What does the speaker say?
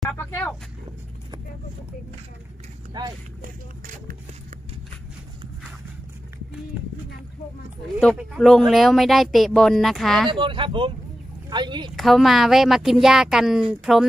ครับป้าแก้ว ได้ ตกลงแล้วไม่ได้เตะบอลนะคะ ได้บอลครับผมเอาอย่างนี้ เขามาแวะมากินหญ้ากันพร้อม